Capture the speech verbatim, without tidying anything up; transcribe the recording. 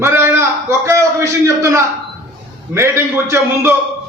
మరి ఆయన ఒకే ఒక విషయం చెప్తున్నా, మీటింగ్ వచ్చే ముందు.